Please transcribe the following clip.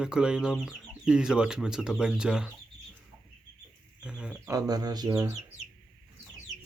Na kolejną i zobaczymy, co to będzie. A na razie.